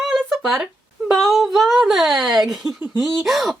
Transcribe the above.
Ale super! Bałwanek!